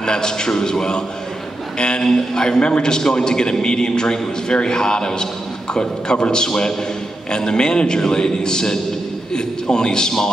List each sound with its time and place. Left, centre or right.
0.0 s a man's voice: centre
2.0 s a man's voice: centre
2.4 s a man's voice: left